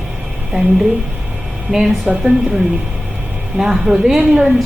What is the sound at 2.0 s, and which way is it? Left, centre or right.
Speech, right.